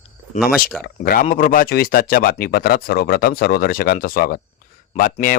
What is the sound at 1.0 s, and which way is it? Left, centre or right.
Speech, left.